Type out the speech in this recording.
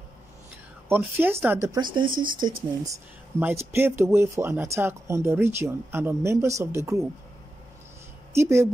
On fears that the presidency's statements might pave the way for an attack on the region and on members of the group, Ibegbu